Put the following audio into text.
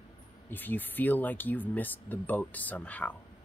If you feel like you've missed the boat somehow.